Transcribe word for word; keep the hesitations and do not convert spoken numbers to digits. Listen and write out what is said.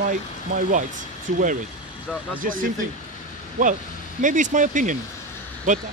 My, my rights to wear it. Just That, that's what you simply think. Well, maybe it's my opinion, but.